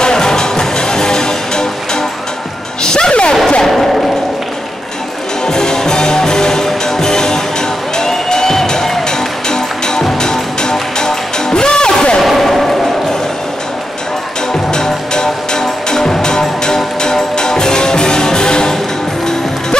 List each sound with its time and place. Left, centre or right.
0.0 s music: centre
3.6 s music: centre
5.4 s music: centre
12.2 s a sound: centre
14.7 s music: centre